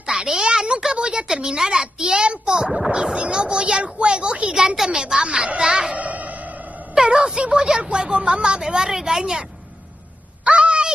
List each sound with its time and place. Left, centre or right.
0.0 s a sound: centre
0.9 s speech: right
1.2 s speech: centre
4.6 s speech: centre
5.9 s music: right
7.0 s speech: centre
10.4 s a sound: right